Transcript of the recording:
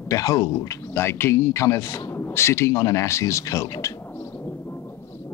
Behold, thy king cometh, sitting on an ass's colt.